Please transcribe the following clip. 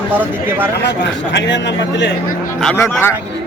দিতে পারেন। আপনার।